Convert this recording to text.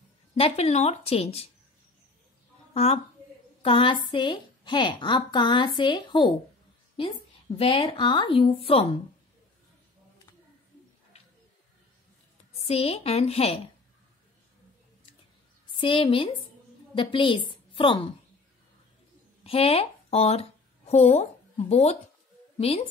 That will not change. आप कहाँ से है, आप कहाँ से हो means where are you from. से and है. से means the place, from. है और हो both means.